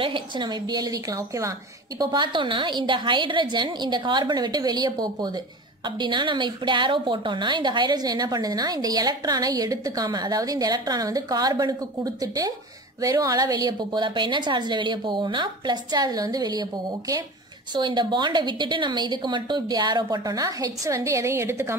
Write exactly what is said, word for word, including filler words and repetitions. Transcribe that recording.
H நம்ம இப்படி எழுதிக்கலாம், ஓகேவா? இப்போ பார்த்தோம்னா இந்த ஹைட்ரஜன் இந்த கார்பனை விட்டு வெளியே போக போகுது அப்படின்னா நம்ம இப்படி ஆரோ போட்டோம்னா இந்த ஹைட்ரஜன் என்ன பண்ணுதுன்னா இந்த எலக்ட்ரானை எடுத்துக்காம, அதாவது இந்த எலக்ட்ரானை வந்து கார்பனுக்கு கொடுத்துட்டு வெறும் ஆளா வெளியே போக போகுது. அப்போ என்ன சார்ஜ்ல வெளியே போகும்னா பிளஸ் சார்ஜ்ல வந்து வெளியே போகும். ஓகே, ஸோ இந்த பாண்டை விட்டுட்டு நம்ம இதுக்கு மட்டும் இப்படி ஆரோ போட்டோம்னா ஹெச் வந்து எதையும் எடுத்துக்காம.